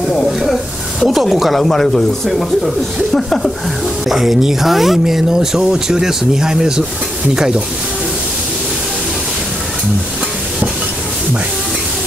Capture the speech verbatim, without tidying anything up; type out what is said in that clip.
男から生まれるという。えー、にはいめの焼酎です。にはいめです。二階堂。うん、うまい。